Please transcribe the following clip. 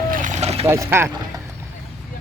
สายชาติ